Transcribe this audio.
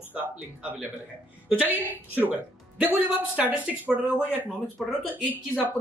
उसका link available है। तो चलिए शुरू करते हैं। देखो, जब आप स्टैटिस्टिक्स पढ़ रहे हो या इकोनॉमिक्स पढ़ रहे हो तो एक चीज आपको